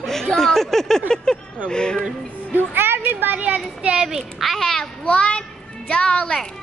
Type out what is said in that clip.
Do everybody understand me? I have $1.